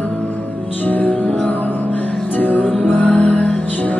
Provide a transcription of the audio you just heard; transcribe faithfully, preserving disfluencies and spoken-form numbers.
You know too much.